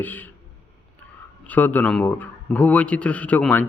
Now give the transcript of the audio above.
14 নম্বর, ভূবৈচিত্র্যসূচক।